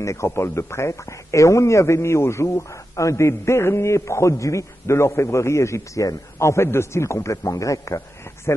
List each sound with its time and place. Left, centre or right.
0.0 s a man's voice: left